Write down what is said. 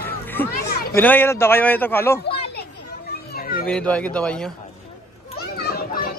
विनय भाई ये तो दवाई ववाई तो खा लो, ये विनीत भाई की दवाइयाँ।